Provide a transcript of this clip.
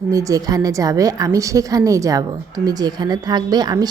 তুমি যেখানে যাবে আমি সেখানেই যাব, তুমি যেখানে থাকবে আমি।